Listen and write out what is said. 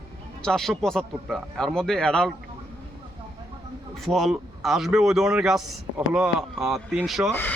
475টা। এর মধ্যে অ্যাডাল্ট ফল আসবে ওই ধরনের গাছ হলো 300।